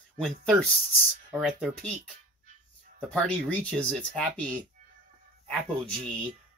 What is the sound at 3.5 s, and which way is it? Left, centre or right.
Speech, centre.